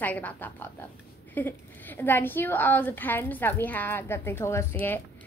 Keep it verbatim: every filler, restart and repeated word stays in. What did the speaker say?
Excited about that part though. And then here are the pens that we had that they told us to get.